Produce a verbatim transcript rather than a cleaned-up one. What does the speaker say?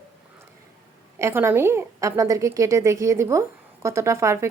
এখন আমি আপনাদেরকে কেটে দেখিয়ে দিব কতটা পারফেক্ট।